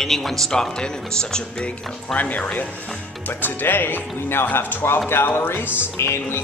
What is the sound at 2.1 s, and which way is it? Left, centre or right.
Speech, left.